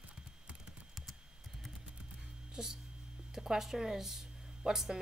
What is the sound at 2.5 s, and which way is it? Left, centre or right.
Speech, centre.